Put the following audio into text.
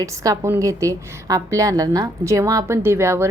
कापून घेते. आपल्याला ना जेव्हा आपण दिव्यावर.